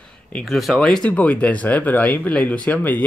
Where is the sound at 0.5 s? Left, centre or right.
Centre.